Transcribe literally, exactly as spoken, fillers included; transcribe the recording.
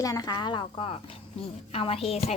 แล้วนะคะ เราก็นี่เอามาเทใส่